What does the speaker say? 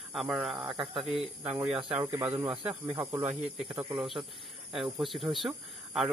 আমাৰ আকাশ তাঁতী ডাঙৰীয়া আছে আৰু কেইবাজনো আছে। আমি সকলো আহি তেখেতসকলৰ ওচৰত উপস্থিত হৈছোঁ। আৰু।